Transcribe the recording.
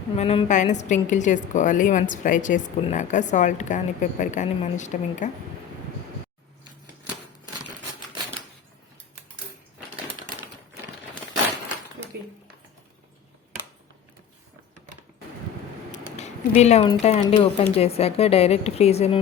మనం పైన స్ప్రింకిల్ చేసుకోవాలి. వన్స్ ఫ్రై చేసుకున్నాక సాల్ట్ కానీ పెప్పర్ కానీ మన ఇష్టం. ఇంకా ఇవి ఇలా ఉంటాయండి. ఓపెన్ చేశాక డైరెక్ట్ ఫ్రీజర్.